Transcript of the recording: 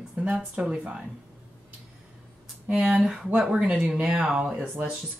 And that's totally fine. And what we're going to do now is let's just